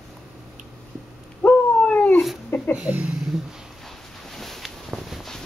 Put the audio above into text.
Ui.